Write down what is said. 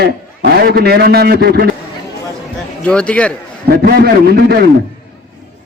ఆవుకు నేనున్నానని చూసుకుంటే జ్యోతి గారు, సత్యబాబు గారు ముందుకు చూడండి.